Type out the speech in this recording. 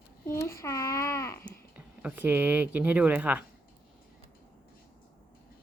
นี่ค่ะ โอเค กินให้ดูเลยค่ะ